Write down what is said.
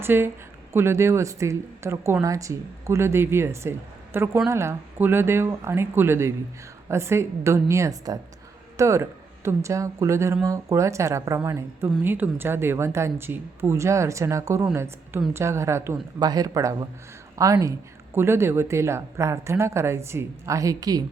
चे कुलदेव असतील तर कोणाची कुलदेवी असेल, तर कोणाला कुलदेव आणि कुलदेवी असे दोन्ही असतात. तर तुमच्या कुलधर्म कुळाचाराप्रमाणे तुम्ही तुमच्या देवतांची पूजा अर्चना करूनच तुमच्या घरातून बाहेर पडावं आणि कुलदेवतेला प्रार्थना करायची आहे की.